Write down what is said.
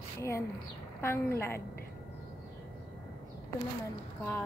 Ayan, tanglad. Ito naman,